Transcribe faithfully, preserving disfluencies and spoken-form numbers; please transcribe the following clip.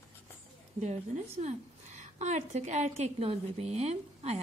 Gördünüz mü? Artık erkek lol bebeğim ayağa.